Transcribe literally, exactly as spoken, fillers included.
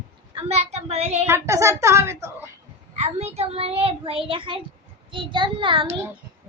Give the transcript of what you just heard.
আমরা তোমাদের হাতটা সারতে হবে তো। আমি তোমাদের ভয় দেখার জন্য আমি।